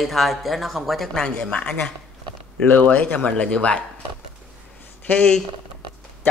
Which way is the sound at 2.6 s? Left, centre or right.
Left.